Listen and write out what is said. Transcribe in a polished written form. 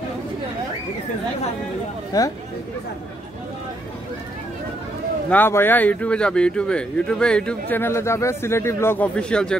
হ্যাঁ না ভাইয়া, ইউটিউবে যাবে, ইউটিউব চ্যানেলে যাবে, সিলেটি blog official channel.